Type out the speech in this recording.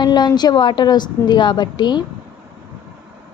లోంచి వాటర్ వస్తుంది కాబట్టి.